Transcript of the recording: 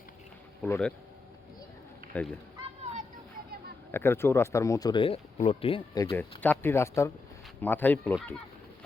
প্লটের। এই যে একেবারে চৌরাস্তার মোচরে প্লটটি, এই যে চারটি রাস্তার মাথায় প্লটটি।